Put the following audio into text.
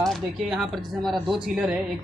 देखिए यहाँ पर जैसे हमारा दो चिलर है, एक।